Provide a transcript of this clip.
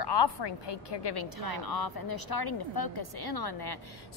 Offering paid caregiving time off, and they're starting to focus in on that.